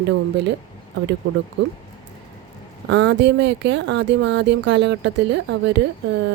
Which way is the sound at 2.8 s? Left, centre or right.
Right.